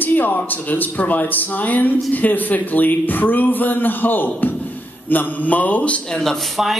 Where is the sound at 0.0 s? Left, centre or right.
Left.